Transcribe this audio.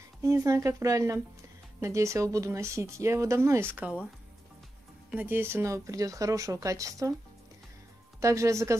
Я не знаю, как правильно. Надеюсь, я его буду носить. Я его давно искала. Надеюсь, оно придет хорошего качества. Также я заказала.